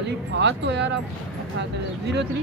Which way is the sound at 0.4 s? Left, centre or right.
Right.